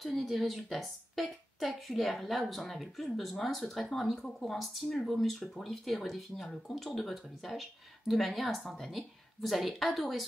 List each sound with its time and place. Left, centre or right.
0.0 s a woman's voice: centre